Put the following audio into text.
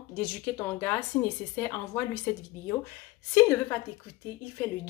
D'éduquer ton gars, si nécessaire, envoie-lui cette vidéo. S'il ne veut pas t'écouter, il fait le